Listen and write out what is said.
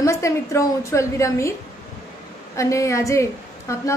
નમસ્તે મિત્રો, હું છું અલવીરા મીર અને આજે આપના